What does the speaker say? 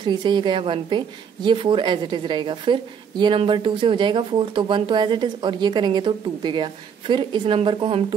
3 से ये गया 1 पे, ये 4 as it is रहेगा। फिर ये नंबर 2 से हो जाएगा 4, तो 1 तो as it is, और ये करेंगे तो 2 पे गया। फिर इस नंबर को हम 2।